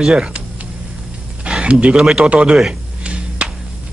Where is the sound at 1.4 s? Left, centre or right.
Right.